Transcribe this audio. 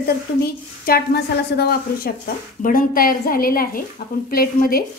तर तुम्ही चाट मसाला सुद्धा वापरू शकता. भडंग तयार झालेला आहे. आपण प्लेटमध्ये.